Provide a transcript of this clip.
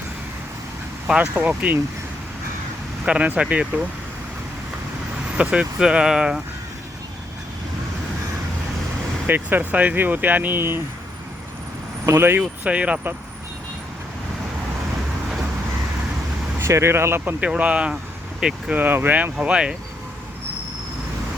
Fast walking करण्यासाठी येतो. तसेच एक्सरसाइजही होते आणि मुलंही उत्साही राहतात. शरीराला पण तेवढा एक व्यायाम हवा आहे.